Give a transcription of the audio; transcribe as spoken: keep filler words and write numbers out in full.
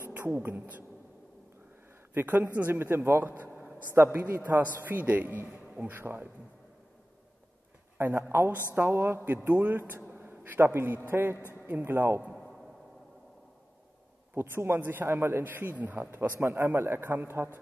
Tugend. Wir könnten sie mit dem Wort Stabilitas Fidei umschreiben. Eine Ausdauer, Geduld, Stabilität im Glauben. Wozu man sich einmal entschieden hat, was man einmal erkannt hat.